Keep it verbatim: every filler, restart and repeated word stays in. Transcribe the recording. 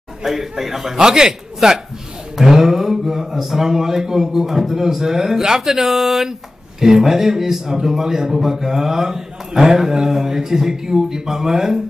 Tarik, tarik nafas. Okay, start. Hello, good, Assalamualaikum, good afternoon, sir. Good afternoon. Okay, my name is Abdul Malik Abu Bakar. I'm uh, H S Q department.